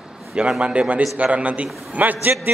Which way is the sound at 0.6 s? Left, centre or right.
Right.